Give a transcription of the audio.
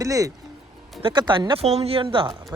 ഇല്ലേ, ഇതൊക്കെ തന്നെ ഫോം ചെയ്യണ്ടാ. അപ്പൊ.